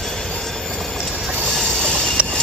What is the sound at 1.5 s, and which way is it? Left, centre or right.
Train, centre.